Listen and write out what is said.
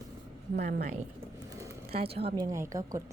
มาใหม่ ถ้าชอบยังไงก็กด